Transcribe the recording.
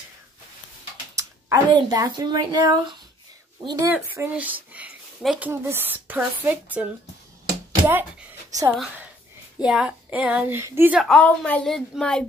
I'm in the bathroom right now. We didn't finish making this perfect and yet, so yeah, and these are all my